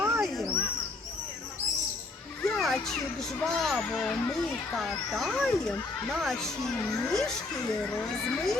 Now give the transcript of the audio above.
М'ячик жваво ми катаєм, наші ніжки розминаєм.